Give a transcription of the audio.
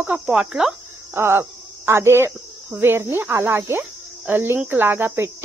ఒక పాట్లో అదే వేర్ని అలాగే లింక్ లాగా పెట్టి.